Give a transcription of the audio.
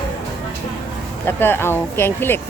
แล้วก็เอาแกงขี้เหล็ก